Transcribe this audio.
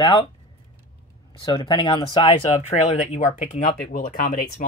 Out. So depending on the size of trailer that you are picking up, it will accommodate small.